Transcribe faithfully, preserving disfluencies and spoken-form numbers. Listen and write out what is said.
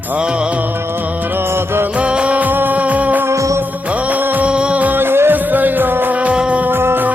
ఆరాధనా నా యేసయ్యా.